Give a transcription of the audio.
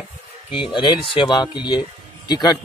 कि रेल सेवा के लिए टिकट।